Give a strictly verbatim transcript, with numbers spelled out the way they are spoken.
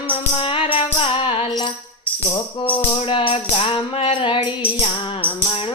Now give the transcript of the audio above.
મારા વાલા, ગોકુળ ગામ રળિયામણું.